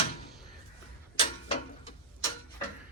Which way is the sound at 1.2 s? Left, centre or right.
Centre.